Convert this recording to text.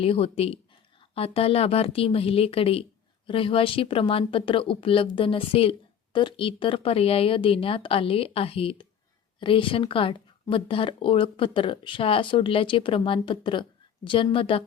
होते. आता लाभार्थी महिलेकडे रहिवाशी प्रमाणपत्र उपलब्ध नसेल तर इतर पर्याय देण्यात आले आहेत. रेशन कार्ड, मतदार ओळखपत्र, शाळा सोडल्याचे प्रमाणपत्र, जन्म.